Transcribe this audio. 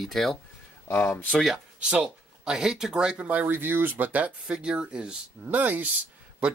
Detail. So yeah, so I hate to gripe in my reviews, but that figure is nice, but